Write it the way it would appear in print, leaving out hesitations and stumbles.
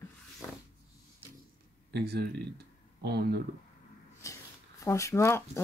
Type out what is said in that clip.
Exagide en holo. Franchement,